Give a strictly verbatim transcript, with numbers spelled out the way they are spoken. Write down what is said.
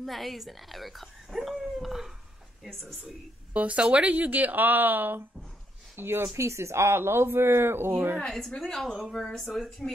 Amazing avocado. It's so sweet. So where did you get all your pieces? All over or? Yeah, it's really all over. So it can be.